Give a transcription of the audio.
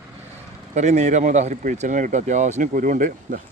ഇത്രയും നീര് നമ്മൾ ഒരു പിഴിച്ചലിന് കിട്ടും. അത്യാവശ്യം കുരുവുണ്ട്.